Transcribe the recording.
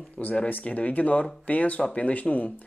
O 0 à esquerda eu ignoro, penso apenas no 1.